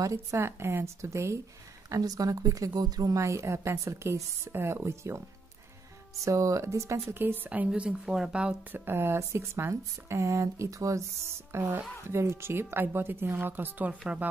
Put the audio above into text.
Gorica, and today I'm just gonna quickly go through my pencil case with you. So this pencil case I'm using for about 6 months, and it was very cheap. I bought it in a local store for about